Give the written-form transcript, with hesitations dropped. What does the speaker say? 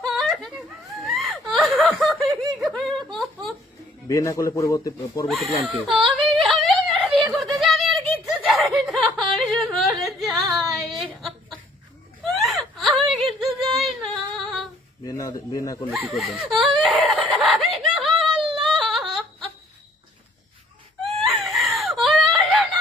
আমি কি করবো? বিয়ে না করলে পরবর্তী প্ল্যান কি? আমি আমি ওরে বিয়ে করতে চাই, আমি আর কিচ্ছু চাই না, আমি শুধু ওরে চাই, আমি কিচ্ছু চাই না। বিয়ে না করলে কি করবেন? আমি চাই না, আল্লাহ। ওরা আমার সামনে।